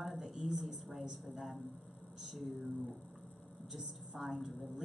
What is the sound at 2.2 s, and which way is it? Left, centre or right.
Speech, centre.